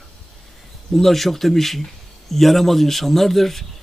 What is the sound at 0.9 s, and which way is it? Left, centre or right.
Speech, centre.